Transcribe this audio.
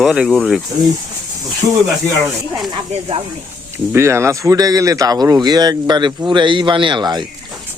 ধরে গরুর বিয়ানা ছুটে গেলে তারপর ওকে একবারে পুরাই বানিয়ে লাই।